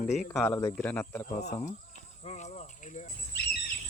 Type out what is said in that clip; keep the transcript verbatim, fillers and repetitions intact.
కాలువ దగ్గర నత్తల కోసం.